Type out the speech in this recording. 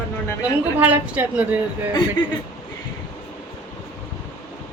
ನಮಗೂ ಬಹಳ ಖುಷಿ ಆಯ್ತು ನೋಡ್ರಿ ಇವ್ರಿಗೆ ಭೇಟಿ.